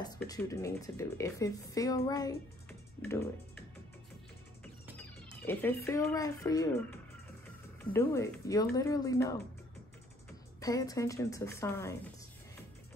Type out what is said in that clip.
That's what you need to do. If it feel right, do it. If it feel right for you, do it. You'll literally know. Pay attention to signs.